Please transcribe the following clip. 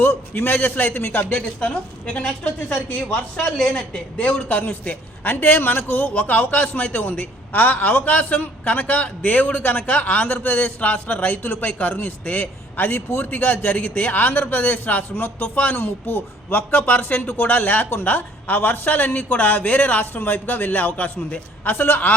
ఇమేజెస్లో అయితే మీకు అప్డేట్ ఇస్తాను. ఇక నెక్స్ట్ వచ్చేసరికి వర్షాలు లేనట్టే దేవుడు కరుణిస్తే, అంటే మనకు ఒక అవకాశం అయితే ఉంది. ఆ అవకాశం కనుక దేవుడు కనుక ఆంధ్రప్రదేశ్ రాష్ట్ర రైతులపై కరుణిస్తే, అది పూర్తిగా జరిగితే ఆంధ్రప్రదేశ్ రాష్ట్రంలో తుఫాను ముప్పు 1% కూడా లేకుండా ఆ వర్షాలన్నీ కూడా వేరే రాష్ట్రం వైపుగా వెళ్ళే అవకాశం ఉంది. అసలు ఆ